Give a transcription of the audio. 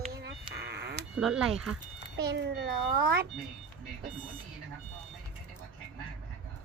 นี่นะคะ รถอะไรคะ เป็นรถ เบรกก็ถือว่าดีนะครับ ก็ไม่ได้ว่าแข็งมากนะฮะก็